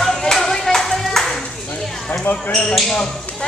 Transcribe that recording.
Time out kayo, time out.